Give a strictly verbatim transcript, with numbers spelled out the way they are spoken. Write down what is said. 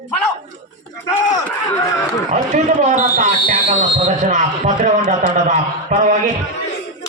ಅತ್ಯುತ್ತಮವಾದಂತಹ ಟ್ಯಾಕಲ್ನ ಪ್ರದರ್ಶನ ಪತ್ರೆಹೊಂಡ ತಂಡದ ಪರವಾಗಿ.